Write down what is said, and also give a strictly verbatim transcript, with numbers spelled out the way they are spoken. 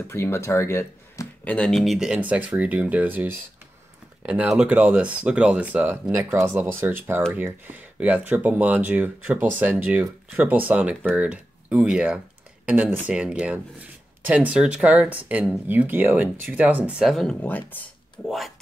Prima target. And then you need the insects for your Doom Dozers. And now look at all this. Look at all this uh, Nekroz level search power here. We got triple Manju, triple Senju, triple Sonic Bird. Ooh yeah. And then the Sangan. ten search cards in Yu-Gi-Oh! In two thousand seven? What? What?